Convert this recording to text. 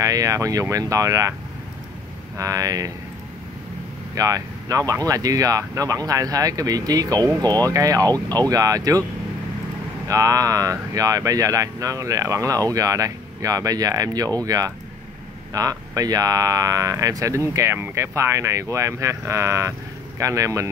Cái phân vùng Ventoy ra. Rồi nó vẫn là chữ G, nó vẫn thay thế cái vị trí cũ của cái ổ G trước. Đó, rồi bây giờ đây nó vẫn là ổ G đây. Rồi bây giờ em vô ổ G. Đó, bây giờ em sẽ đính kèm cái file này của em ha. Các anh em mình.